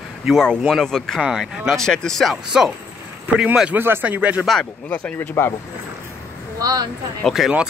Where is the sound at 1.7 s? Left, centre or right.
Centre.